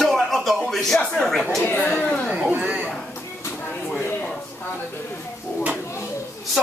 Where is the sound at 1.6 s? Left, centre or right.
Left.